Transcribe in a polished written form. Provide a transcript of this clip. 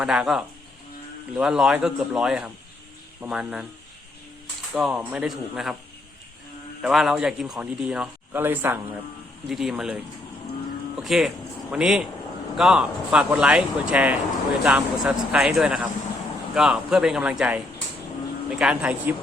มดาก็ หรือว่า100ก็เกือบ100อะครับ ประมาณนั้น ก็ไม่ได้ถูกนะครับ แต่ว่าเราอยากกินของดีๆเนาะก็เลยสั่งแบบดีๆมาเลย โอเค วันนี้ก็ฝากกดไลค์ กดแชร์ กดติดตาม กด Subscribe ให้ด้วยนะครับ ก็เพื่อเป็นกำลังใจในการถ่ายคลิป